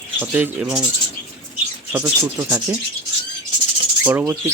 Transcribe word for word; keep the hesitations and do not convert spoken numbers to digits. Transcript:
সতেজ এবং স্বতঃস্ফূর্ত থাকে। পরবর্তী।